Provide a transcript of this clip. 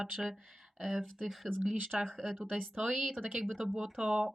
Czy w tych zgliszczach tutaj stoi. To tak jakby to było to.